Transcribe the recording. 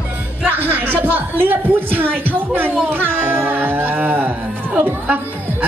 กระหายเฉพาะเลือดผู้ชายเท่านั้นค่ะ อ่า